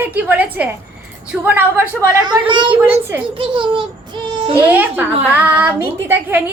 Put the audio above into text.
কি বলেছে? শুভ নববর্ষ বলার পর রুহি কি বলেছে? এ বাবা, মিষ্টিটা খেয়ে।